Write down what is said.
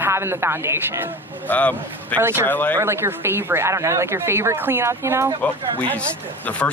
Have in the foundation? Biggest highlight? Or like your favorite, I don't know, like your favorite cleanup, you know? Well, the first